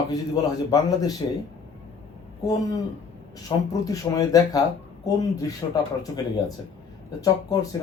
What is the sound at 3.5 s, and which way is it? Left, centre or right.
A man's voice, centre.